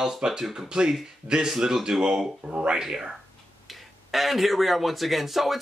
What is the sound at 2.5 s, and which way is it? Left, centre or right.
Speech, right.